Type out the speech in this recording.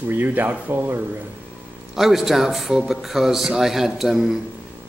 Were you doubtful or? I was doubtful because I had.